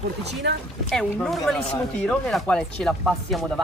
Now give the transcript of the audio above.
Porticina è un normalissimo tiro nella quale ce la passiamo davanti.